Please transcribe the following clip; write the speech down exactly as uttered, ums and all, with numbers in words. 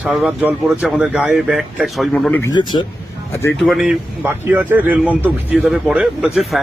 সারা রাত জল পড়েছে আমাদের গায়ে, ব্যাগ ট্যাগ সবই মোটামুটি ভিজেছে। আর যেইটুখানি বাকি আছে রেলমন্ত্র ভিজিয়ে যাবে পরে বলেছে।